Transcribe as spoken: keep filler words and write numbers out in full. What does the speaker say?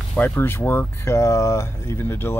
Wipers work, uh, even the delay.